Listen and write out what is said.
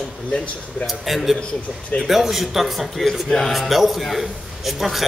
Lenzen gebruikt. En de Belgische tak van Creative Commons België sprak.